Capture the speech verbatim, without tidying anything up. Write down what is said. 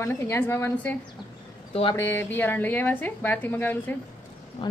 નથી, ત્યાં જ વાવવાનું છે. તો આપણે બિયારણ લઈ આવ્યા છે, બહારથી મગાવેલું છે.